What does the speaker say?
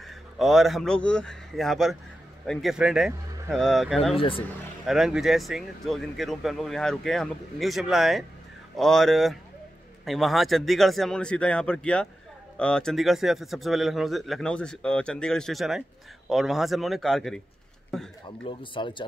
और हम लोग यहाँ पर इनके फ्रेंड हैं, क्या नाम? रंगविजय सिंह। रंग विजय सिंह, जो जिनके रूम पे हम लोग यहाँ रुके हैं। हम लोग न्यू शिमला आए और वहाँ चंडीगढ़ से हम लोगों ने सीधा यहाँ पर किया। चंडीगढ़ से सबसे पहले लखनऊ से चंडीगढ़ स्टेशन आए और वहाँ से हम लोगों ने कार करी। हम लोग 4:30।